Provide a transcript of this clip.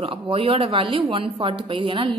அப்போ ஒய்யோட வேல்யூ 145. ஏன்னா.